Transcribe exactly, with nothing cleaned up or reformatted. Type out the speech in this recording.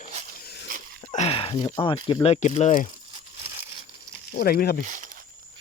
อ่านี่ครับอ้อเก็บเลยเก็บเลย โอ้ได้อยู่ครับนี่